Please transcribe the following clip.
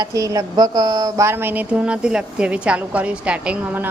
લગભગ 12 મહિનેથી હું નથી લખતી, હવે ચાલુ કર્યું. સ્ટાર્ટિંગમાં મને.